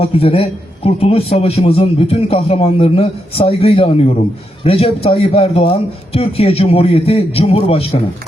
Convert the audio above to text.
Üzere Kurtuluş Savaşımızın bütün kahramanlarını saygıyla anıyorum. Recep Tayyip Erdoğan, Türkiye Cumhuriyeti Cumhurbaşkanı.